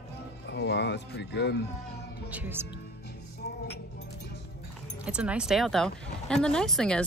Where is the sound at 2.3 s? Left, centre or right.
Centre.